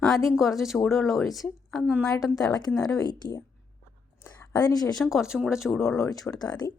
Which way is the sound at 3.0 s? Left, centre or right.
Centre.